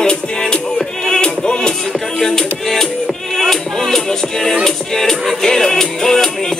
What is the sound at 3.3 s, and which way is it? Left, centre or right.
Speech, centre.